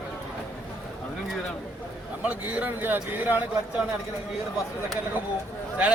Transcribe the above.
അതിനും ഗിയറാണ്. നമ്മൾ ഗിയറാണ്, ക്ലച്ചാണ്. ഇടയ്ക്കിടയ്ക്ക് ഗിയർ ഫസ്റ്റ് സെക്കൻഡിലൊക്കെ പോകും.